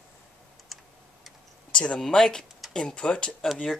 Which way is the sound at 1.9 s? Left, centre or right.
Centre.